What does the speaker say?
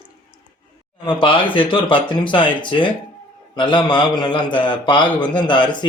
நம்ம பாகு சேர்த்து ஒரு 10 நிமிஷம் ஆயிடுச்சு. நல்லா மாவு நல்லா அந்த பாகு வந்து அந்த அரிசி.